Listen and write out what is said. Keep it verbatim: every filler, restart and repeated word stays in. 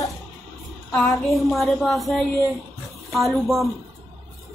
आगे हमारे पास है ये आलू बम।